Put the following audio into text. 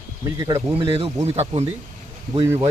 మీకు ఇక్కడ భూమి లేదు, భూమి తక్కువ ఉంది, భూమి.